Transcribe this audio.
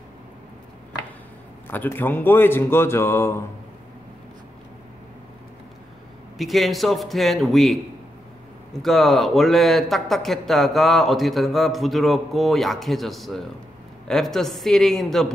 아주 견고해진 거죠. Became soft and weak. 그러니까 원래 딱딱했다가 어떻게 했다든가 부드럽고 약해졌어요. After sitting in the